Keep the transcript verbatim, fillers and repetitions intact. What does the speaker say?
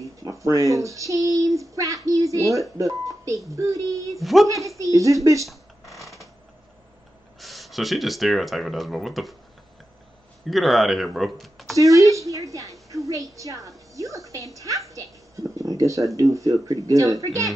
My friends. Gold chains, rap music. What the? Big booties. What? Hennessy. Is this bitch? So she just stereotyping us, bro. What the? F- Get her out of here, bro. Serious? And we're done. Great job. You look fantastic. I guess I do feel pretty good. Don't forget.